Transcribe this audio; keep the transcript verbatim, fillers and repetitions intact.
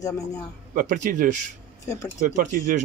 Da manhã. A partir de hoje. Foi a partir, Foi a partir de hoje.